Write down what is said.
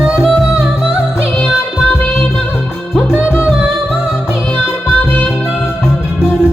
আমাকে আর পাবে না, ও তবু আমাকে আর পাবে না। কারণ।